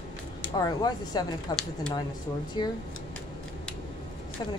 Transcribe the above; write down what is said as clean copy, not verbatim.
All right, why is the Seven of Cups with the Nine of Swords here? Seven of